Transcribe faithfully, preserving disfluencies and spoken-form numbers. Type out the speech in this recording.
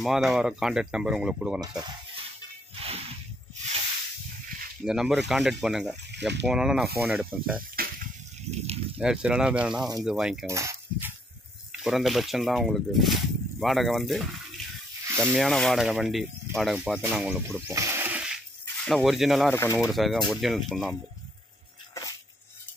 மாதம் வாரம் contact number உங்களுக்கு கொடுக்கணும் சார். இந்த நம்பருக்கு கான்டாக்ட் பண்ணுங்கள். எப்போ வேணாலும் நான் ஃபோன் எடுப்பேன் சார். நேர்ச்சிலாம் வேணும்னா வந்து வாங்கிக்கலாம். குறைந்தபட்சம் தான் உங்களுக்கு வாடகை வந்து கம்மியான வாடகை, வண்டி வாடகை பார்த்து நாங்கள் உங்களுக்கு கொடுப்போம். ஆனால் ஒரிஜினலாக இருக்கும், நூறு சதவீதம் ஒரிஜினல் சுண்ணாம்பு.